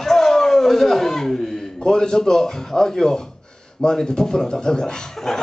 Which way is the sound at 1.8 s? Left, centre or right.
Centre.